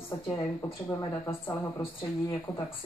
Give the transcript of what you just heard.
Podstatě my potřebujeme data z celého prostředí jako taxi.